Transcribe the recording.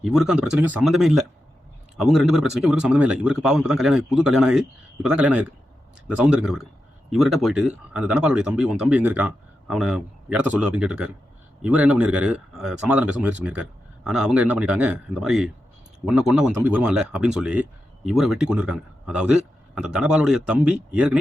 இவருக்கும் அந்த பிரச்சனைக்கும் சம்மந்தமே இல்லை. அவங்க ரெண்டு பேரும் பிரச்சனைக்கும் இவருக்கு சம்மந்தமே இல்லை. இவருக்கு பாவம் இப்போ தான் கல்யாணம், புது கல்யாணம் ஆகி இப்போ தான் கல்யாணம் ஆயிருக்கு இந்த சவுந்தருங்கிறவருக்கு. இவர்கிட்ட போயிட்டு அந்த தனபாலுடைய தம்பி, உன் தம்பி எங்க இருக்கான், அவனை இடத்த சொல்லு அப்படின்னு கேட்டிருக்காரு. இவர் என்ன பண்ணியிருக்காரு, சமாதானம் பேச முயற்சி பண்ணியிருக்காரு. ஆனால் அவங்க என்ன பண்ணிட்டாங்க, இந்த மாதிரி உன்னை கொன்ன உன் தம்பி வருவான்ல அப்படின்னு சொல்லி இவரை வெட்டி கொண்டு இருக்காங்க. அதாவது அந்த தனபாலுடைய தம்பி ஏற்கனவே